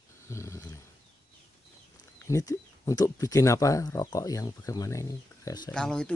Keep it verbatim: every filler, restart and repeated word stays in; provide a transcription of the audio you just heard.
Hmm. Ini untuk bikin apa, rokok yang bagaimana ini? Kalau itu.